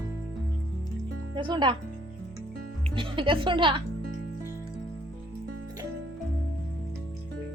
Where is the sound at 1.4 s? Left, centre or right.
Centre.